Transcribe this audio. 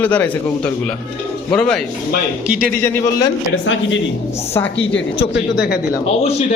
দাঁড়াইছে কবুতরগুলা। বড় ভাই, ভাই। কি টেডি জানি বললেন? এটা Psaki teddy. Psaki teddy, চোখটা একটু দেখা দিলাম। অবশ্যই।